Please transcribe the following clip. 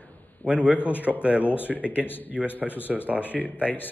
When Workhorse dropped their lawsuit against US Postal Service last year, they